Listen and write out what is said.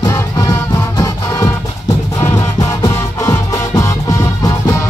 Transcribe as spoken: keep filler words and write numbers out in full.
(no speech)